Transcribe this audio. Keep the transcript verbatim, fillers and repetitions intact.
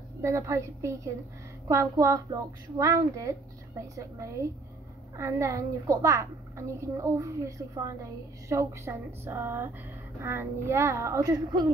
Then I place a beacon, grab grass blocks round it basically, and then you've got that. And you can obviously find a sculk sensor, and yeah, I'll just quickly.